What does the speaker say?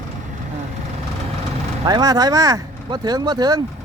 ถอยมาถอยมาบ่ถึงบ่ถึง